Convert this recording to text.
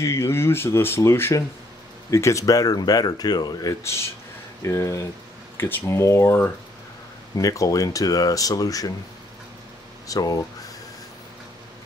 You use the solution, it gets better and better too. It gets more nickel into the solution. So.